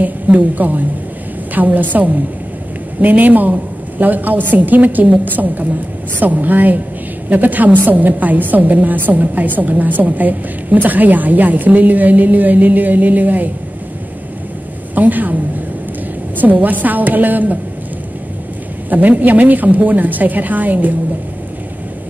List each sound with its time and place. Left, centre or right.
0.0 s a woman's voice: right
15.0 s a woman's voice: right
16.6 s a woman's voice: right
18.9 s a woman's voice: right